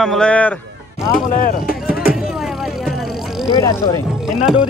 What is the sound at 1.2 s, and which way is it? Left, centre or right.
Speech, left.